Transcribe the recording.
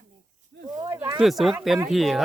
คือสุกเต็มที่ครับ